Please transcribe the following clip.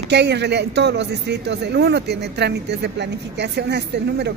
Que hay en realidad en todos los distritos. El 1 tiene trámites de planificación hasta el número.